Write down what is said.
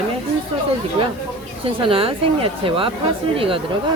흰 소세지고요. 신선한 생야채와 파슬리가 들어간.